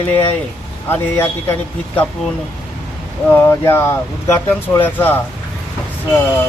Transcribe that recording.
आहे आणि या ठिकाणी फीत कापून या उद्घाटन सोहळ्याचा.